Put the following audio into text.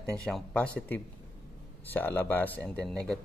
Natin siyang positive sa labas and then negative.